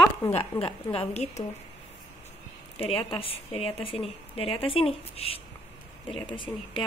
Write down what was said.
Enggak begitu. Dari atas ini, dari atas ini, dari atas ini.